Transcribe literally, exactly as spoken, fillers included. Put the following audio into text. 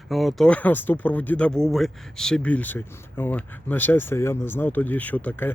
О, то ступор у діда був би ще більший. О, на щастя, я не знав тоді, що таке.